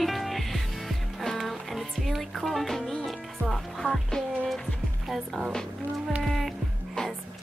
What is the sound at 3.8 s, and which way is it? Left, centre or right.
Music, centre.